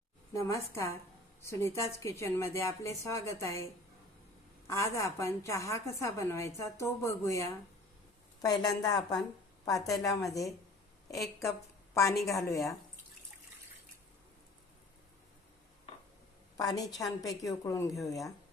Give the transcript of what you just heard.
नमस्कार, सुनीताज किचनमध्ये आपले स्वागत आहे. आज आपण चहा कसा बनवायचा तो बघूया. पहिल्यांदा आपण पातेल्यामध्ये 1 कप पाणी घालूया. पाणी छानपैकी उकळून घेऊया.